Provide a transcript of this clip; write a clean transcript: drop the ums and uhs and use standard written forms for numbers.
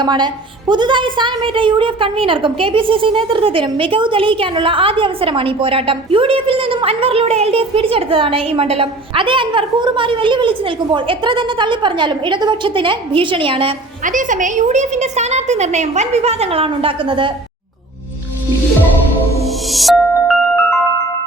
പുതുതായി സ്ഥാനമേറ്റ UDF കൺവീനർക്കും KPCC നേതൃത്വത്തിനും മികവ് തെളിയിക്കാനുള്ള ആദ്യ അവസരമാണ് ഈ പോരാട്ടം. UDFിൽ നിന്നും അൻവറിലൂടെ LDF പിടിച്ചെടുത്തതാണ് ഈ മണ്ഡലം. അതേ അൻവർ കൂറുമാറി വെല്ലുവിളിച്ചു നിൽക്കുമ്പോൾ എത്ര തന്നെ തള്ളിപ്പറഞ്ഞാലും ഇടതുപക്ഷത്തിന് ഭീഷണിയാണ്. അതേസമയം UDFന്റെ സ്ഥാനാർത്ഥി നിർണയം വൻ വിവാദങ്ങളാണ് ഉണ്ടാക്കുന്നത്.